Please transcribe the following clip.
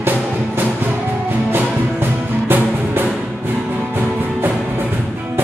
(no speech)